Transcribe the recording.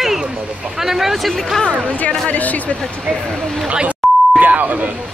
And I'm relatively calm, and Deanna had issues with her ticket. Get out of it.